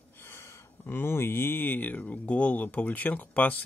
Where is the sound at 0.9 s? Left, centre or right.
Left.